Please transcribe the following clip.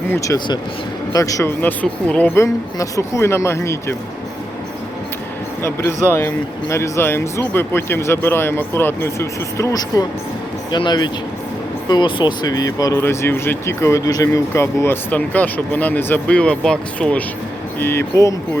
Мучаться. Так що на суху робимо, на суху і на магніті. Обрізаємо, нарізаємо зуби, потім забираємо акуратно цю всю стружку. Я навіть пилососив її пару разів в житті, коли дуже мілка була станка, щоб вона не забила бак СОЖ і помпу.